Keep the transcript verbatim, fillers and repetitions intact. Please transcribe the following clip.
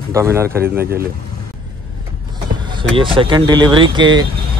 डोमिनार ख़रीदने के लिए। तो ये सेकंड डिलीवरी के।